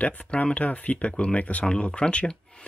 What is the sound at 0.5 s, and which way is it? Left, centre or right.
Speech, left.